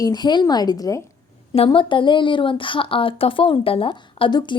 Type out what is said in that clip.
Inhale ಮಾಡಿದರೆ ನಮ್ಮ ತಲೆಯಲ್ಲಿರುವಂತಹ ಆ ಕಫ ಉಂಟಲ್ಲ, ಅದು.